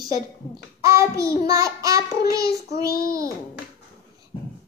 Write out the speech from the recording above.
Said, "Abby, my apple is green."